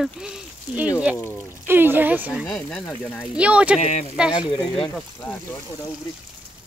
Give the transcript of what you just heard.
Jó. Ügyes. Ne nagyon állj. Jó, csak Nem, mert előre jön. Látod? Odaugrik.